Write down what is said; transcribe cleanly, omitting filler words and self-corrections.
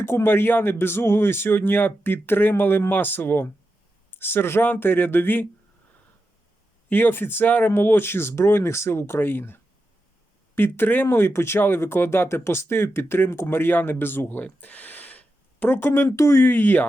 Мар'яни Безуглої сьогодні підтримали масово сержанти, рядові і офіцери молодші Збройних сил України. Підтримали і почали викладати пости у підтримку Мар'яни Безуглої. Прокоментую і я.